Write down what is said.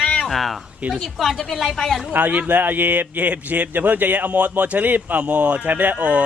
อ้าวกิน ก็หยิบก่อนจะเป็นไรไปอ่ะลูก เอาหยิบเลยเอาหยิบหยิบหยิบอย่าเพิ่งใจเย็นเอาหมดหมดเชอรี่เอาหมดใช้ไม่ได้โอ